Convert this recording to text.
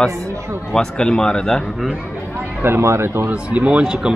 У вас кальмары, да? Угу. Кальмары тоже с лимончиком.